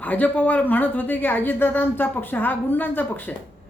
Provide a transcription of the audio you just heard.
भाजपवर म्हणत होते की अजितदादांचा पक्ष हा गुंडांचा पक्ष आहे.